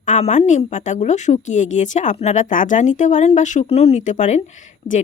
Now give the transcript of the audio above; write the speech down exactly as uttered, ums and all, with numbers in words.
আমার নিম পাতাগুলো শুকিয়ে গিয়েছে, আপনারা তাজা নিতে পারেন বা শুকনোও নিতে পারেন, যে।